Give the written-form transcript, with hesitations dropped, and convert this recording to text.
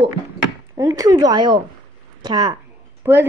엄청 좋아요. 자, 보여드릴게요.